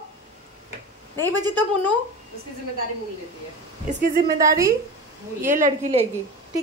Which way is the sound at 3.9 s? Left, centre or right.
Right.